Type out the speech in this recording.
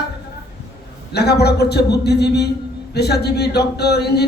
লেখাপড়া করছে, বুদ্ধিজীবী, পেশাজীবী, ডক্টর, ইঞ্জিনিয়ার।